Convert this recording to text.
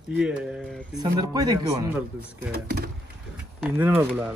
Ye, Sindirib qo'yding-ku uni. Sindirdi sizga. Endi nima bo'ladi?